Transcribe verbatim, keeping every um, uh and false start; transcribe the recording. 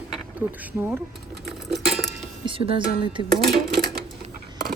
Тут шнур. І сюди залити воду.